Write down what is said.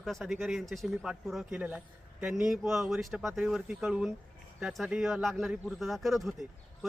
विकास अधिकारी यांच्याशी मी पाठपुरावा केलेला आहे. त्यांनी वरिष्ठ पातळीवरती कळवून त्यासाठी लागणारी पूर्तता करत होते.